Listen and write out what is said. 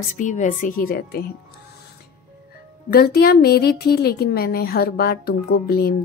भी वैसे ही रहते हैं। गलतियां मेरी थी, लेकिन मैंने हर बार तुमको ब्लेम।